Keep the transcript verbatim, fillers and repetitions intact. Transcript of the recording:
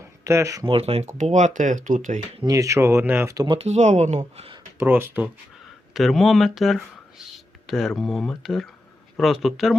Теж можна інкубувати, тут нічого не автоматизовано, просто термометр, термометр, просто термометр.